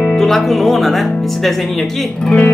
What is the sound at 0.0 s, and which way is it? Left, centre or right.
Speech, centre.